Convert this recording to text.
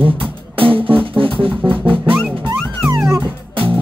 (no speech)